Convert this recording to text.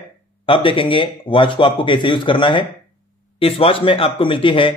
अब देखेंगे वॉच को आपको कैसे यूज करना है। इस वॉच में आपको मिलती है।